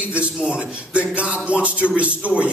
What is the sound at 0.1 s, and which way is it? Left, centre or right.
A man's voice, centre.